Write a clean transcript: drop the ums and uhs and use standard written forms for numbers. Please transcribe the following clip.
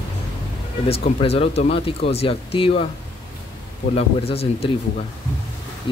El descompresor automático se activa por la fuerza centrífuga.